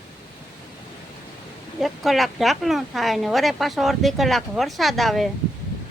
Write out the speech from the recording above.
એક કલાક ઢાકણું થાય ને વરે પાછો અડધી કલાક વરસાદ આવે.